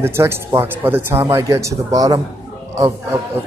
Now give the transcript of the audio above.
The text box, by the time I get to the bottom of